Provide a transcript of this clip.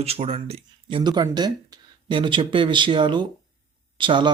చూడండి. ఎందుకంటే నేను చెప్పే విషయాలు చాలా.